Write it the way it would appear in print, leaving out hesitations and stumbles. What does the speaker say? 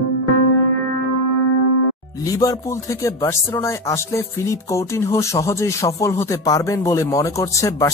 Liverpool থেকে বার্সেলোনায় আসলে ফিলিপ কৌটিনহো সহজেই সফল হতে পারবেন বলে মনে করছে।